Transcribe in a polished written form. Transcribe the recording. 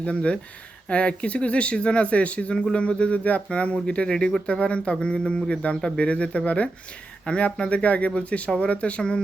যে কিছু কিছু সিজন আছে, এই সিজনগুলোর মধ্যে যদি আপনারা মুরগিটা রেডি করতে পারেন তখন কিন্তু মুরগির দামটা বেড়ে যেতে পারে। আমি আপনাদেরকে আগে বলছি, শবেবরাতের সময়।